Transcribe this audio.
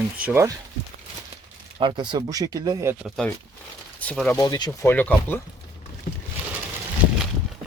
Görüntüsü var. Arkası bu şekilde. Her tarafı tabii sıfır araba olduğu için folyo kaplı.